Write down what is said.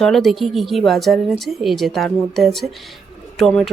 চলো দেখি কি কি বাজার এনেছে। এই যে তার মধ্যে আছে টমেটো।